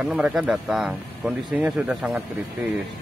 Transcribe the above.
Karena mereka datang, kondisinya sudah sangat kritis.